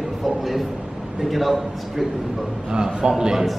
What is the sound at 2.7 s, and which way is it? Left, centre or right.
Speech, right.